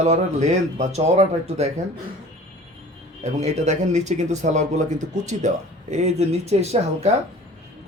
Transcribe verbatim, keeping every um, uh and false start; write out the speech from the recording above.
সালোয়ারের লেন্থ বা চওড়াটা একটু দেখেন। এবং এটা দেখেন, নিচে কিন্তু সালোয়ারগুলো কিন্তু কুচি দেওয়া, এই যে নিচে এসে হালকা।